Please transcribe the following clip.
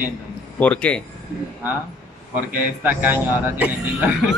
¿Por qué? ¿Ah? Porque es tacaño, ahora sí me entiendo.